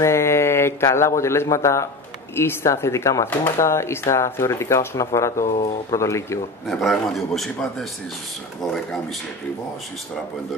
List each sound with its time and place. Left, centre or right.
0.0 s speech: left
6.7 s a man's voice: centre